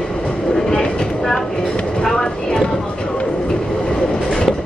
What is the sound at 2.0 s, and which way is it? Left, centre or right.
Vehicle, centre.